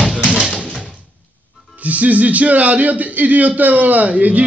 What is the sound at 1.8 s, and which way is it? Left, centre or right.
A man's voice, right.